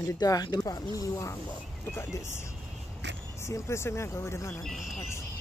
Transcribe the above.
The dog, the part me want go. Look at this. Same place me I go with the man I go. Watch.